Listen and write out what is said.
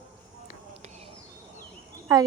আর।